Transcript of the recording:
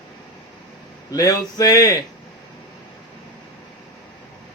เร็วเซ